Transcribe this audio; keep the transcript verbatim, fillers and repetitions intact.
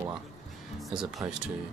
As opposed to.